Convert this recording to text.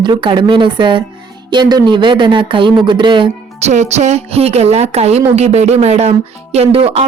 ಕಡಿಮೆನೆ sir ಎಂದು ನಿವೇದನ ಕೈ ಮುಗಿದ್ರೆ, ಛೇ ಛೇ, ಹೀಗೆಲ್ಲ ಕೈ ಮುಗಿಬೇಡಿ ಮೇಡಮ್ ಎಂದು.